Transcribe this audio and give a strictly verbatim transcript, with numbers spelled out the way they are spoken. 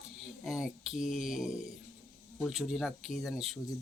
এ, কি ফুলচুরি না কি জানি সুজিত।